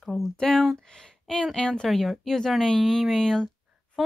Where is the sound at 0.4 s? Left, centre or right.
Centre.